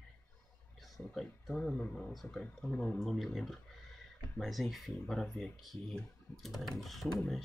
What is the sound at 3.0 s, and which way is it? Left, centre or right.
Speech, centre.